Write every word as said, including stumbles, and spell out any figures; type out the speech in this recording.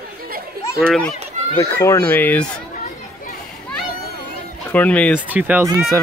We're in the corn maze. Corn maze two thousand seven.